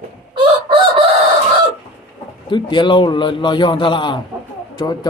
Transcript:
Twb tiav lau los yog ntag las. Cov